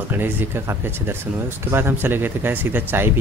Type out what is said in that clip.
गणेश जी का काफ़ी अच्छे दर्शन हुए। उसके बाद हम चले गए थे गाइस सीधा चाय।